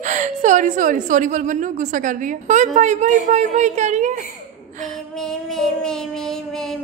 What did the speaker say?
Sorry sorry sorry बोल मन्नू, गुस्सा कर रही है। ओए भाई भाई भाई भाई कह रही है।